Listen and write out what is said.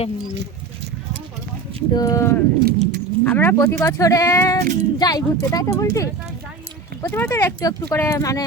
তো আমরা প্রতি বছরে যাই ঘুরতে, তাই তো বলছি? প্রতি বছর একটু একটু করে মানে।